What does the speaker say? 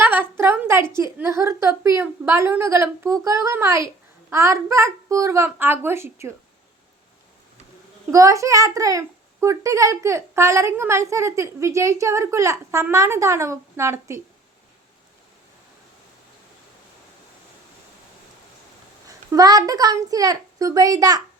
വസ്ത്രവും ധരിച്ച് നെഹ്റു തൊപ്പിയും ബലൂണുകളും പൂക്കളുമായി ആർഭാടപൂർവം ആഘോഷിച്ചു. ഘോഷയാത്രയും കുട്ടികൾക്ക് കളറിംഗ് മത്സരത്തിൽ വിജയിച്ചവർക്കുള്ള സമ്മാനദാനവും നടത്തി. Ward councillor Subaida.